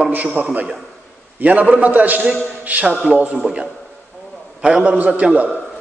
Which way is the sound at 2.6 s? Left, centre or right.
Right.